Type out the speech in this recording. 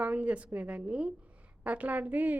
On చేసుకునేదాన్ని. అట్లాంటిది.